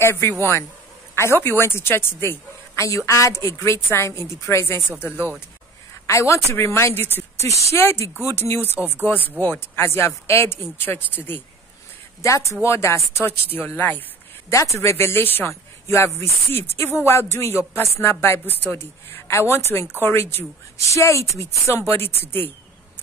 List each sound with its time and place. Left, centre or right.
0.0 s speech: left
4.8 s speech: centre
6.0 s speech: left
8.7 s speech: right
9.0 s speech: left
12.2 s speech: left
14.5 s speech: left